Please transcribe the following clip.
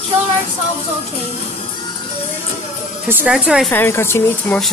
Killed ourselves, okay. Subscribe to my friend because he needs more.